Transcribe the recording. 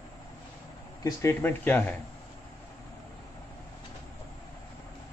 कि स्टेटमेंट क्या है।